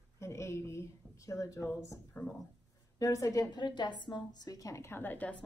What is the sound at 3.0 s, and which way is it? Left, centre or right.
Speech, left.